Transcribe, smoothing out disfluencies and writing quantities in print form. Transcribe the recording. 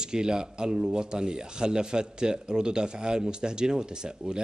التشكيلة الوطنية خلفت ردود أفعال مستهجنة وتساؤلات.